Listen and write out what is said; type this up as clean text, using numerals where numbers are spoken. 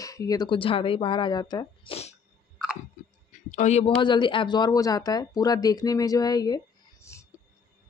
ये तो कुछ ज़्यादा ही बाहर आ जाता है और ये बहुत जल्दी एब्जॉर्ब हो जाता है पूरा। देखने में जो है ये।